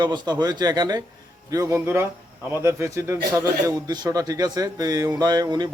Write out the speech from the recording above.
ব্যবস্থা হয়েছে এখানে। প্রিয় বন্ধুরা, আমাদের প্রেসিডেন্ট সাহেবের যে উদ্দেশ্যটা ঠিক আছে, তো উনি।